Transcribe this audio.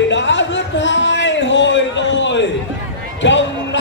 Đã dứt hai hồi rồi. Trong.